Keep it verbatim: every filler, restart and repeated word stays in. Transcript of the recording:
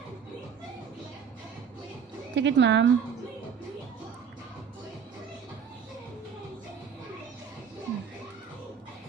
Take it, ma'am.